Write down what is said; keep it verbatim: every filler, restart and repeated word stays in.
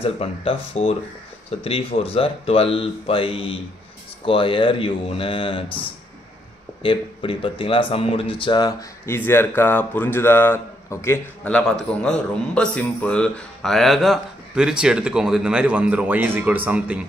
பண்ணிட்டா four. So three fours are twelve pi square units. எப்படி பார்த்தீங்களா? சம் முடிஞ்சிச்சா? ஈஸியாக இருக்கா? புரிஞ்சுதா? ஓகே, நல்லா பார்த்துக்கோங்க. ரொம்ப சிம்பிள். அழகாக பிரித்து எடுத்துக்கோங்க. இந்த மாதிரி வந்துடும். Y is equal something.